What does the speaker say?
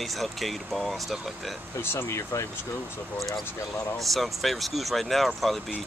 He's helped carry the ball and stuff like that. Who's some of your favorite schools so far? You obviously got a lot of Some favorite schools right now would probably be